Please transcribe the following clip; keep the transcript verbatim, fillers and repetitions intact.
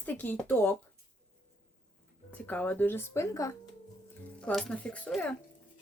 Такий топ. Цікава дуже спинка. Класно фіксує.